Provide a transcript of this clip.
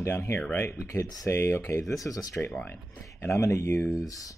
Down here, right? We could say, okay, this is a straight line, and I'm going to use